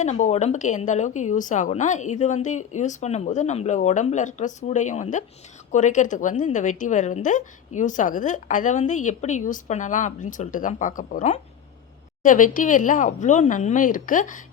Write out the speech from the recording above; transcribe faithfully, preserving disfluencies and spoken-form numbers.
நம்ம உடம்புக்கு எந்த அளவுக்கு யூஸ் ஆகும்னா, இது வந்து யூஸ் பண்ணும்போது நம்மள உடம்புல இருக்கிற சூடையும் வந்து குறைக்கிறதுக்கு வந்து இந்த வெட்டிவேர் வந்து யூஸ் ஆகுது. அதை வந்து எப்படி யூஸ் பண்ணலாம் அப்படின்னு சொல்லிட்டு தான் பார்க்க போகிறோம். இந்த வெட்டிவேரில் அவ்வளோ நன்மை இருக்குது.